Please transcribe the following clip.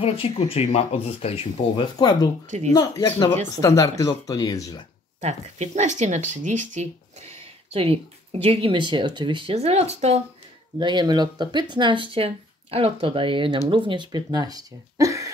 Zwrociku, czyli odzyskaliśmy połowę wkładu. Czyli no, jak na standardy Lotto nie jest źle. Tak, 15 na 30, czyli dzielimy się oczywiście z Lotto, dajemy Lotto 15, a Lotto daje nam również 15.